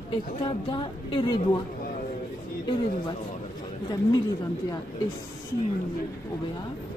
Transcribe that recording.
Eta da eredua, eredu bat, eta militantea ezin hobea.